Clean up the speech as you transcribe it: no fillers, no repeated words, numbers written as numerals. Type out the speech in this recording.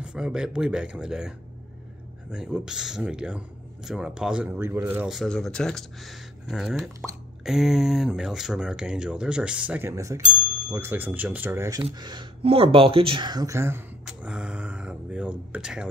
Way back in the day. And then, whoops, there we go. If you want to pause it and read what it all says on the text. All right. And Maelstrom Archangel. There's our second mythic. Looks like some jumpstart action. More bulkage. Okay. The old battalion.